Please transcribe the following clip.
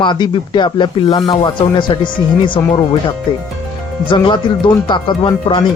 मादी बिबट्या आपल्या पिल्लांना वाचवण्यासाठी सिंहिणीसमोर उभी टाकते. जंगलातील दोन ताकदवान प्राणी.